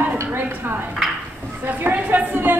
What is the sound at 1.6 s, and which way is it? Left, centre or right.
Speech, right.